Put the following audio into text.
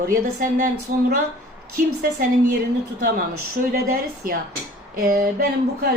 Ya da senden sonra kimse senin yerini tutamamış. Şöyle deriz ya, benim bu